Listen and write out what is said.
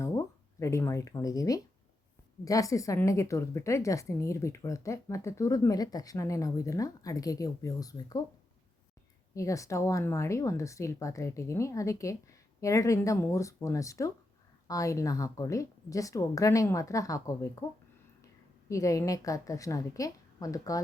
ನಾವು ರೆಡಿ ಮಾಡಿ ಇಟ್ಕೊಂಡಿದ್ದೀವಿ. ಜಾಸ್ತಿ ಸಣ್ಣಗೆ ತುರಿದ್ಬಿಟ್ರೆ ಜಾಸ್ತಿ ನೀರು ಬಿಟ್ಕೊಳ್ಳುತ್ತೆ. ಮತ್ತು ತುರಿದ ಮೇಲೆ ತಕ್ಷಣವೇ ನಾವು ಇದನ್ನು ಅಡುಗೆಗೆ ಉಪಯೋಗಿಸ್ಬೇಕು. ಈಗ ಸ್ಟವ್ ಆನ್ ಮಾಡಿ ಒಂದು ಸ್ಟೀಲ್ ಪಾತ್ರೆ ಇಟ್ಟಿದ್ದೀನಿ. ಅದಕ್ಕೆ 2ರಿಂದ 3 ಸ್ಪೂನಷ್ಟು ಆಯಿಲ್ನ ಹಾಕ್ಕೊಳ್ಳಿ. ಜಸ್ಟ್ ಒಗ್ಗರಣೆಗೆ ಮಾತ್ರ ಹಾಕ್ಕೋಬೇಕು. ಈಗ ಎಣ್ಣೆ ಕಾದ ತಕ್ಷಣ ಅದಕ್ಕೆ ಒಂದು ಕಾಲು.